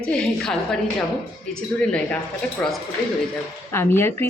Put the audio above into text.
খাল পাড়িয়ে যাবো, বেশি দূরে নয়, রাস্তাটা ক্রস করলেই হয়ে যাবে। আমি আর।